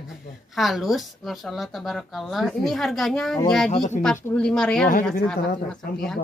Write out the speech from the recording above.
Halus, Masya Allah, tabarakallah. Ini harganya jadi 45 real ya sahabat Mas Sofian.